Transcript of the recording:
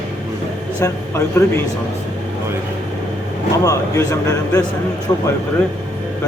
Buyurun. Sen aykırı bir insan mısın? Hayır. Ama gözlemlerimde senin çok aykırı.